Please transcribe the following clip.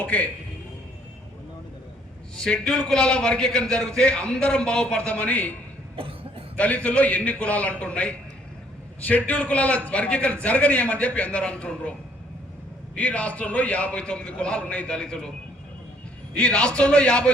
Okay, schedule కులాల వర్గీకరణ జరిగితే అందరం బాగుపడతామని దళితుల్లో ఎన్ని కులాలు అంటున్నాయి? షెడ్యూల్ కులాల వర్గీకరణ జరగనీయమని చెప్పి అందరూ అంటుండ్రు. ఈ రాష్ట్రంలో 59 కులాలు ఉన్నాయి దళితులు. ఈ రాష్ట్రంలో 50.